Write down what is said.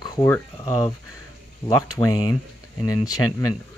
Court of Locthwain, an enchantment